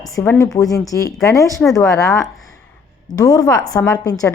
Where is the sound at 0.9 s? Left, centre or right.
Left.